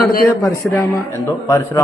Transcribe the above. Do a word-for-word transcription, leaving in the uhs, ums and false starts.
നടത്തിയ പരശുരാമ എന്തോ പരശുരാമ.